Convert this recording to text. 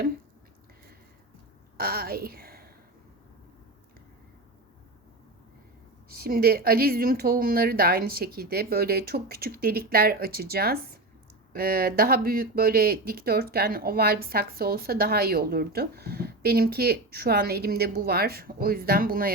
Ay. Şimdi alizyum tohumları da aynı şekilde böyle çok küçük delikler açacağız. Daha büyük böyle dikdörtgen oval bir saksı olsa daha iyi olurdu. Benimki şu an elimde bu var. O yüzden buna